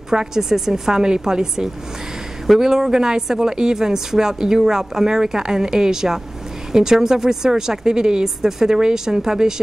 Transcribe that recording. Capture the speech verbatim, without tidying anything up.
Practices in family policy. We will organize several events throughout Europe, America and Asia. In terms of research activities, the Federation publishes